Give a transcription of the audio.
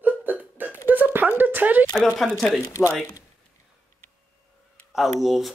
There's a panda teddy. I got a panda teddy. Like, I love